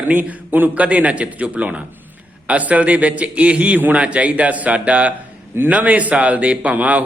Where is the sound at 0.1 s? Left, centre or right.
Right.